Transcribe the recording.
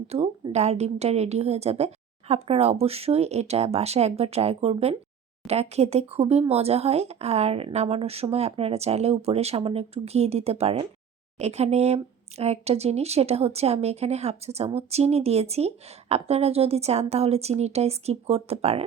ডাল ডিমটা রেডি হয়ে যাবে। আপনারা অবশ্যই এটা বাসায় একবার ট্রাই করবেন, এটা খেতে খুবই মজা হয়। আর নামানোর সময় আপনারা চাইলে উপরে সামান্য একটু ঘি দিতে পারেন। এখানে আরেকটা জিনিস, সেটা হচ্ছে আমি এখানে হাফ চা চামচ চিনি দিয়েছি। আপনারা যদি চান তাহলে চিনিটা স্কিপ করতে পারেন।